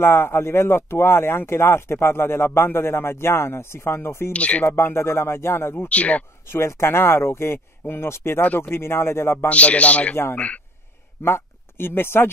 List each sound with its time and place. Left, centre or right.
0.0 s speech: left
4.3 s speech: left
4.7 s speech: left
5.9 s speech: left
6.5 s speech: left
8.4 s speech: left
9.5 s speech: left
11.2 s speech: left